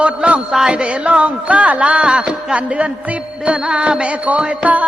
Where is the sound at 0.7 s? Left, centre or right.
Right.